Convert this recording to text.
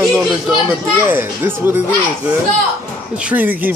On the yeah, this is what it is, man. The tree to keep.